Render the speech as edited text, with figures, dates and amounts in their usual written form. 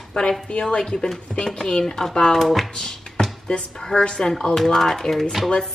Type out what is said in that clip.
But I feel like you've been thinking about this person a lot, Aries. But let's